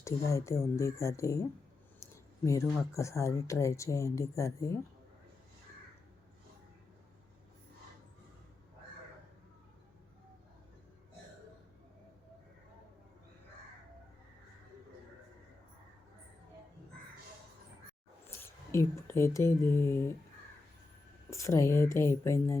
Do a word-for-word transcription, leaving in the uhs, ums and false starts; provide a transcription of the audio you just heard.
టేస్టీగా అయితే ఉంది కర్రీ. మీరు ఒక్కసారి ట్రై చేయండి కర్రీ. ఇప్పుడైతే ఇది ఫ్రై అయితే అయిపోయిందండి.